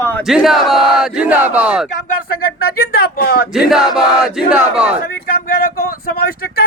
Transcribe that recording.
जिंदाबाद, जिंदाबाद। कामगार संघटना जिंदाबाद। जिंदाबाद, जिंदाबाद। सभी कामगारों को समाविष्ट।